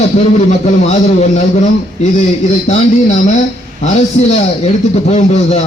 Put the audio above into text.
பெருங்குடி மக்களும் ஆதரவு நல்கணும். இதை தாண்டி நாம அரசியலை எடுத்துட்டு போகும்போது.